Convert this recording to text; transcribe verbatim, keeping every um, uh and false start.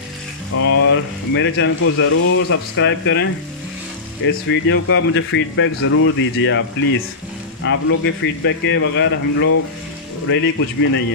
और मेरे चैनल को ज़रूर सब्सक्राइब करें। इस वीडियो का मुझे फ़ीडबैक ज़रूर दीजिए आप प्लीज़। आप लोग के फ़ीडबैक के बगैर हम लोग रियली कुछ भी नहीं है।